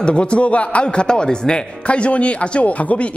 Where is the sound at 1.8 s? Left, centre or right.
Left.